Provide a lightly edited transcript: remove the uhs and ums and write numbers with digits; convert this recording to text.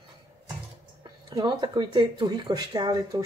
Jo, takový ty tuhý košťály, to už.